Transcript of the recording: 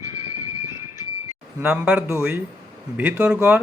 Number 2, Bhitargarh.